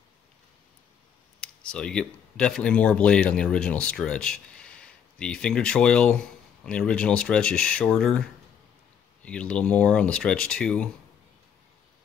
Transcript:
So you get definitely more blade on the original Stretch. The finger choil on the original Stretch is shorter. You get a little more on the Stretch 2.